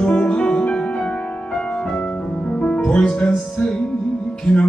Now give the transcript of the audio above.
Pois bem sei que não.